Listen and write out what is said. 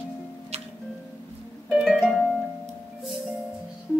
(no speech)